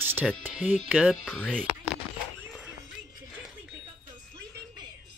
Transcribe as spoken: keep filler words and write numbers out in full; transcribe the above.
To take a break.